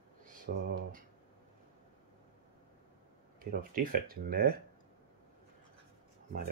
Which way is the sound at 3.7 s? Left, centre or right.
Right.